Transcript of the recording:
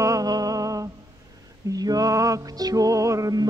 Як чорна.